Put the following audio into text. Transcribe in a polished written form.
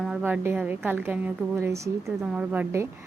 আমার বার্থডে হবে কালকে, আমি ওকে বলেছি তো তোমার বার্থডে।